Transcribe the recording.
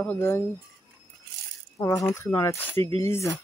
Dordogne. On va rentrer dans la petite église.